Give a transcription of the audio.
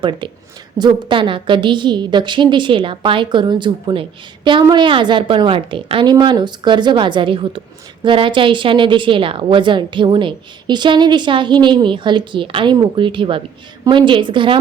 पडते. झोपताना कधीही दक्षिण दिशेला पाय करून झोपू नये, त्यामुळे आजारपण वाढते आणि माणूस कर्जबाजारी होतो. घराच्या ईशान्य दिशेला वजन ठेवू नये. ईशान्य दिशा ही नेहमी हलकी आणि मोकळी ठेवावी, म्हणजेच घरा.